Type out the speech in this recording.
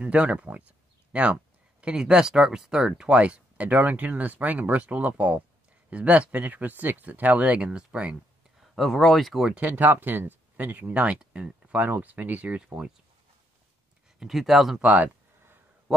Donor points. Now, Kenny's best start was third twice at Darlington in the spring and Bristol in the fall. His best finish was sixth at Talladega in the spring. Overall, he scored 10 top 10s, finishing ninth in final Xfinity Series points. In 2005,